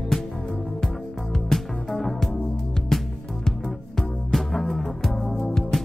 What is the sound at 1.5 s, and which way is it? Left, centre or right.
Music, centre.